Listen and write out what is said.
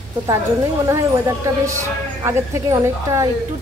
তো তার জন্যই মনে হয় ওয়েদারটা বেশ আগের থেকে অনেকটা একটু।